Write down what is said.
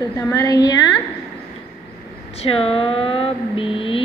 તો તમારે અહીંયા 6 બી.